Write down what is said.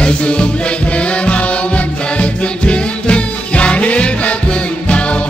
သုင်လူၺ်ႈႁိူဝ်းႁဝ်း ဝူၼ်ႉၸႂ်ထိုင်ထိုင်ထိုင် ယႃႇႁဵတ်းႁႂ်ႈပိုင်ႈၵဝ်ႇ